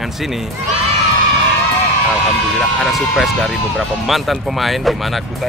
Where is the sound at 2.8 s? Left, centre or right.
Centre.